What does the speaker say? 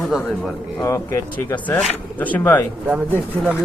বোঝা যাবে আর কি। ওকে, ঠিক আছে জসিম ভাই। আমি দেখছিলাম।